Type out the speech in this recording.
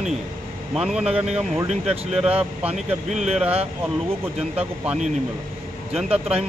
नहीं है। मानगो नगर निगम holding tax ले रहा है, पानी का बिल ले रहा है और लोगों को, जनता को पानी नहीं मिल रहा। जनता त्राहिमाम।